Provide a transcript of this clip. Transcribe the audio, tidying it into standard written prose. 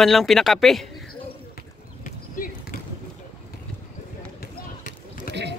Man lang pinakape.